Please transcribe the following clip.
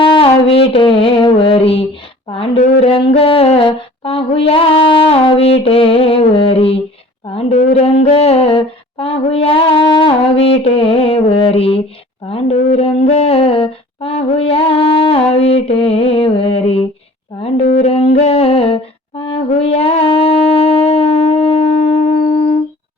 विटेवरी, पांडुरंग पाहूया विटेवरी, पांडुरंग पाहूया विटेवरी, पांडुरंग पाहूया विटेवरी, पांडुरंग पाहूया.